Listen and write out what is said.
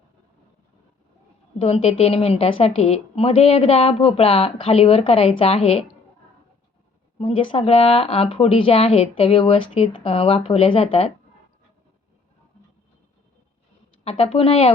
2 ते 3 मिनटासाठी मध्ये एकदा भोपळा खालीवर करायचा आहे, म्हणजे सगळ्या फोडी ज्या आहेत त्या व्यवस्थित वाफवल्या जातात. आता पुन्हा या.